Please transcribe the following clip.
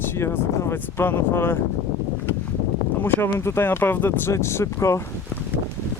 I rezygnować z planów, ale no musiałbym tutaj naprawdę drzeć szybko.